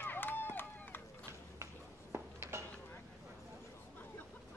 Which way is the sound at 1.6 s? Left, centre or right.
Right.